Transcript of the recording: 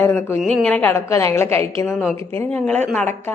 കുഞ്ഞിങ്ങനെ കിടക്കുക, ഞങ്ങൾ കഴിക്കുന്നത് നോക്കി. പിന്നെ ഞങ്ങൾ നടക്കാൻ.